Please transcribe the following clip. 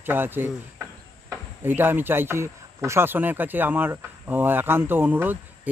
আছে। এইটা আমি চাইছি প্রশাসনের কাছে আমার একান্ত অনুরোধ।